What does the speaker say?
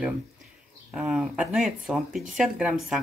Одно яйцо, 50 грамм сахара.